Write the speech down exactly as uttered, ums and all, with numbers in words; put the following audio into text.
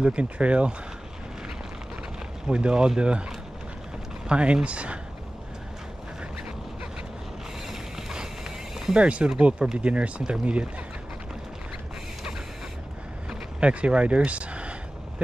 Looking trail with all the pines. Very suitable for beginners, intermediate X C riders.